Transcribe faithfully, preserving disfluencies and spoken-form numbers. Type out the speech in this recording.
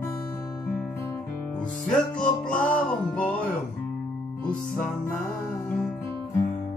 U svjetlo plavom bojom usana.